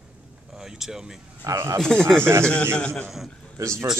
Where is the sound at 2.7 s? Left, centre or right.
Left.